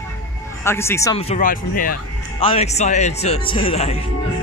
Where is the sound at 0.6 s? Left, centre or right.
Centre.